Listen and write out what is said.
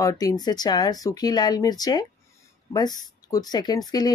और 3 से 4 सूखी लाल मिर्चें। बस कुछ सेकंड्स के लिए।